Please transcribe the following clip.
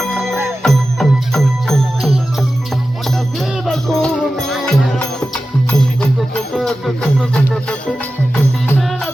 சேவல் கூவும் நேரம். குக்கு குக்கு குக்கு குக்கு குக்கு குக்கு. மேல.